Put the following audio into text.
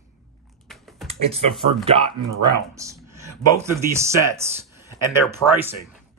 It's the Forgotten Realms. Both of these sets and their pricing.